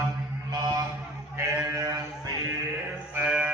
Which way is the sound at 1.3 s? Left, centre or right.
Right.